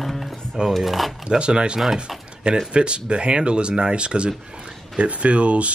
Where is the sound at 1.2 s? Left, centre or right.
Right.